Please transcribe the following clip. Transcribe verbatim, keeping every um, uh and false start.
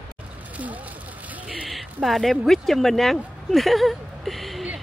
Bà đem quýt cho mình ăn.